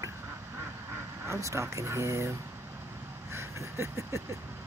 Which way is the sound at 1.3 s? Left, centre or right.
Right.